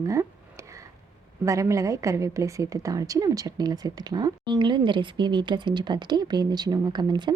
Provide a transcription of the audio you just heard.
வரமிளகாய், கருவேப்பிலை சேர்த்து தாளித்து நம்ம சட்னியில் சேர்த்துக்கலாம். நீங்களும் இந்த ரெசிபியை வீட்டில் செஞ்சு பார்த்துட்டு எப்படி இருந்துச்சுன்னு உங்கள் கமெண்ட்ஸை.